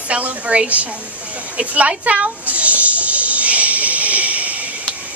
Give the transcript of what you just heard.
Celebration. It's lights out.